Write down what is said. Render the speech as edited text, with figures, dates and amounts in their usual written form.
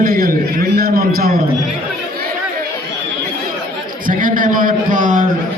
Winner Mamsavaram. Second time out for.